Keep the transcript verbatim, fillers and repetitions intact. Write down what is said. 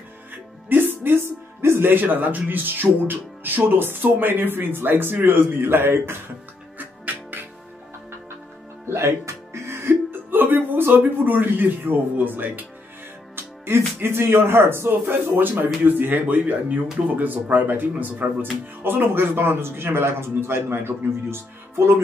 This this this election has actually showed showed us so many things. Like seriously, like like some people some people don't really love us. Like it's it's in your heart. So thanks for watching my videos to the end. But if you are new, don't forget to subscribe by clicking on the subscribe button. Also, don't forget to turn on the notification bell icon to notify when I drop new videos. Follow me.